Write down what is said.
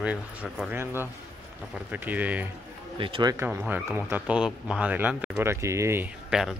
Amigos, recorriendo la parte aquí de Chueca, vamos a ver cómo está todo más adelante. Por aquí perdido.